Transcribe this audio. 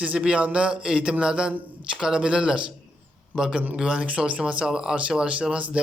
Sizi bir anda eğitimlerden çıkarabilirler. Bakın, güvenlik soruşturması, arşiv araştırması.